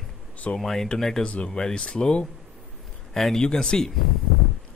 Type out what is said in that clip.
So my internet is very slow, and you can see.